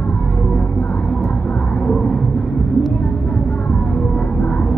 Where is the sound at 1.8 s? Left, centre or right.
Centre.